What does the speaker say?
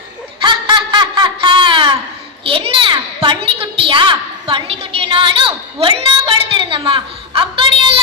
என்ன பன்னிக்குட்டியா? பன்னிக்குட்டியும் நானும் ஒன்னா படுத்திருந்தமா? அப்படியெல்லாம்.